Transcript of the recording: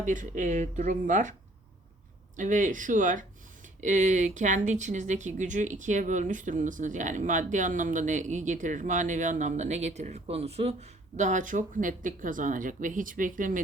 Bir durum var. Ve şu var. Kendi içinizdeki gücü ikiye bölmüş durumdasınız. Yani maddi anlamda ne getirir, manevi anlamda ne getirir konusu daha çok netlik kazanacak ve hiç beklemediğiniz